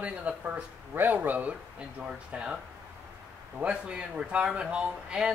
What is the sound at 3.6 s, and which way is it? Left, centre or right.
Speech, centre.